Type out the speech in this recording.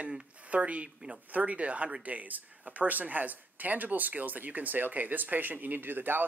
30 to 100 days, a person has tangible skills that you can say, okay, this patient, you need to do the Dow.